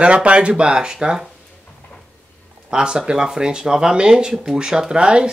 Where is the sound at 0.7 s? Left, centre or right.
Centre.